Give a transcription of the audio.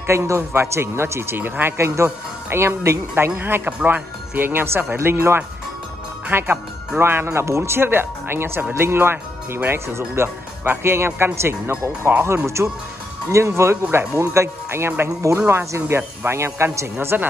Kênh thôi và chỉnh nó chỉ chỉnh được hai kênh thôi. Anh em đánh hai cặp loa thì anh em sẽ phải link loa. Hai cặp loa nó là 4 chiếc đấy ạ. Anh em sẽ phải link loa thì mới đánh sử dụng được. Và khi anh em căn chỉnh nó cũng khó hơn một chút. Nhưng với cục đẩy 4 kênh, anh em đánh 4 loa riêng biệt và anh em căn chỉnh nó rất là